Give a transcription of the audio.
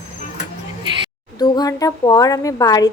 2 ঘন্টা পর আমি বাড়ি।